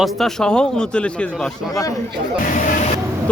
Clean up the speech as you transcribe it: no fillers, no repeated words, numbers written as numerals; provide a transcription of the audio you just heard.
বস্তা সহ 39 কেজি 500। বাহ।